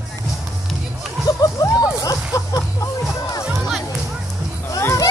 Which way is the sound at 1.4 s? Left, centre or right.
Left.